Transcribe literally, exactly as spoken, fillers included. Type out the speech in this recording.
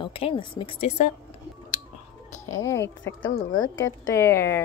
Okay, let's mix this up. Okay, take a look at there.